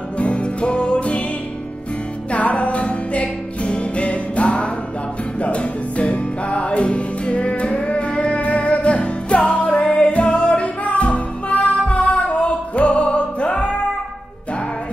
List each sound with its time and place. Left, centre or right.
0.2 s music: left
2.3 s music: left